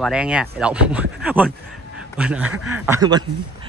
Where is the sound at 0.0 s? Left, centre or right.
Centre.